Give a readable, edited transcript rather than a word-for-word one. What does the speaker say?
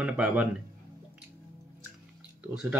ମାନେ ପାଇବାର୍ ନାଇଁ। ତ ସେଟା।